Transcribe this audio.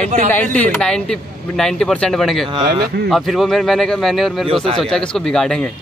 90% बन गए। और फिर वो मैंने और मेरे दोस्तों ने सोचा कि इसको बिगाड़ेंगे।